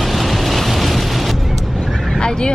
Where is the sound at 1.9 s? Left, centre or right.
Centre.